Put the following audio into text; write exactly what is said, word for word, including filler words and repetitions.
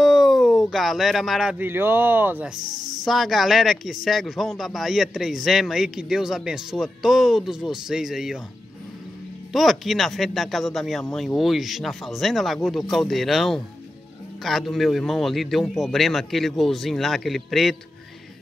Ô, galera maravilhosa, essa galera que segue o João da Bahia três M aí, que Deus abençoa todos vocês aí, ó. Tô aqui na frente da casa da minha mãe hoje, na Fazenda Lagoa do Caldeirão. O carro do meu irmão ali deu um problema, aquele golzinho lá, aquele preto.